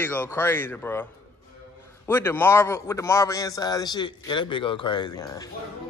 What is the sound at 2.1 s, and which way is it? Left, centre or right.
A man's voice, centre.